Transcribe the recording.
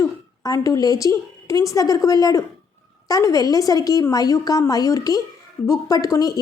అంటూ లేచి ట్విన్స్ దగ్గరకు వెళ్ళాడు. తను వెళ్ళేసరికి మయూక మయూర్కి బుక్ పట్టుకుని.